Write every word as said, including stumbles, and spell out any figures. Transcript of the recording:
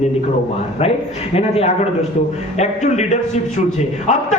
નીકળો બહાર, રાઈટ? એનાથી આગળ દોસ્તો, એકચ્યુઅલ લીડરશિપ શું છે? અબ તક.